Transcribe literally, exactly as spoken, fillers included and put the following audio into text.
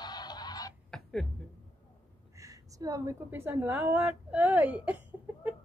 Suamiku bisa ngelawak, euy.